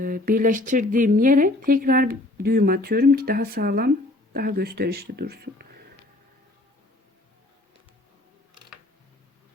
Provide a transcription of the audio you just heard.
Birleştirdiğim yere tekrar düğüm atıyorum ki daha sağlam, daha gösterişli dursun.